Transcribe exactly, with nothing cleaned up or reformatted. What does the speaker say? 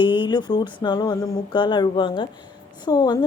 டெய்லியும் ஃப்ரூட்ஸ்னாலும் வந்து மூக்கால் அழுவாங்க. ஸோ வந்து.